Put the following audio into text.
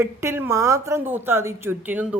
എട്ടിൽ മാത്രം തൂത്താൽ മതി, ചുറ്റിനും.